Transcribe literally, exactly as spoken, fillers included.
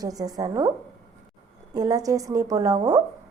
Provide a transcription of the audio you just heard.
చేసేసాను. ఇలా చేసిన ఈ పులావు.